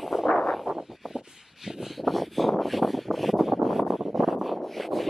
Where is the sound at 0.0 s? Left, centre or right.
Centre.